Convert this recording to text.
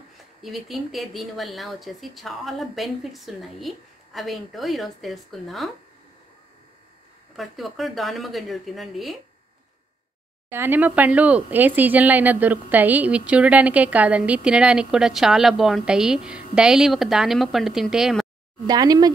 ఇవి తింటే దీనివల్ల వచ్చేసి చాలా బెనిఫిట్స్ ఉన్నాయి. అవేంటో ఈరోజు తెలుసుకుందాం. ప్రతి ఒక్కరు దానిమ్మ గింజలు తినండి. దానిమ్మ పండ్లు ఏ సీజన్లో అయినా దొరుకుతాయి. ఇవి చూడడానికే కాదండి, తినడానికి కూడా చాలా బాగుంటాయి. డైలీ ఒక దానిమ్మ పండు తింటే దానిమ్మ.